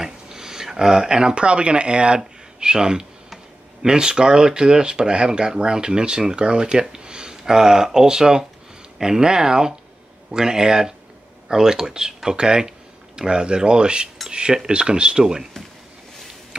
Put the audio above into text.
And I'm probably going to add some minced garlic to this, but I haven't gotten around to mincing the garlic yet. Also, and now we're going to add our liquids, okay? That all this shit is going to stew in.